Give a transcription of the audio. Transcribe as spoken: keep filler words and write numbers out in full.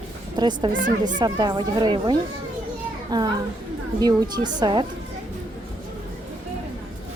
триста вісімдесят дев'ять гривень. Beauty set.